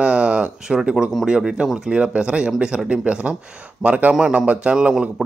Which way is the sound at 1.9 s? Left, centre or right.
Right.